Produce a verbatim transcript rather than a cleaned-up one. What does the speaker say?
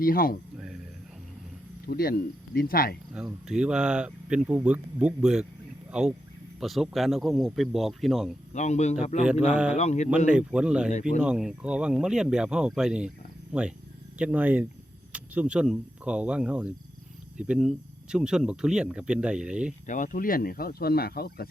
ที่เฮา เออ ทุเรียนดินทราย เอาถือว่าเป็นผู้บึกบุกเบิก เอาประสบการณ์เอาข้อมูลไปบอกพี่น้อง ลองเบิ่งครับ ถ้าเกิดว่า ลองพี่น้องก็ลองเฮ็ด มันได้ผลเลย ได้ผล พี่น้องขอวังมาเลียนแบบเฮาไปนี่ห่วยจักหน่อยชุมชนขอวังเฮานี่สิเป็นชุมชนบักทุเรียนก็เป็นได้เด้ แต่ว่าทุเรียนนี่เขาส่วนมากเขาก็